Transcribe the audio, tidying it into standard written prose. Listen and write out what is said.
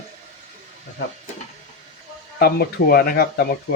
นะครับ ตำบักถั่วนะครับตำบักถั่ว